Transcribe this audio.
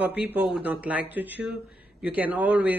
For people who don't like to chew, you can always